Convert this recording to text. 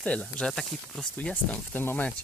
Styl, że ja taki po prostu jestem w tym momencie.